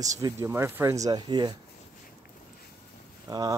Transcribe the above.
This video, my friends are here.